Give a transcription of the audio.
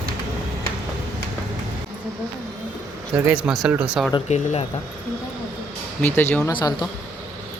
तर काहीच मसाला डोसा ऑर्डर केलेला आहे आता. मी तर जेवणच आलतो.